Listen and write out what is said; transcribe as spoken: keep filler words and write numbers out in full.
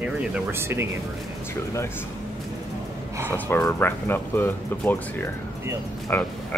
Area that we're sitting in right now. It's really nice. That's why we're wrapping up the, the vlogs here. Yeah. I don't, I